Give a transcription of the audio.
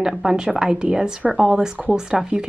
A bunch of ideas for all this cool stuff you can